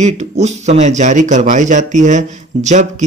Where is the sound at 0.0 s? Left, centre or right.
Right.